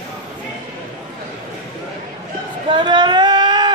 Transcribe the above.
Spinning!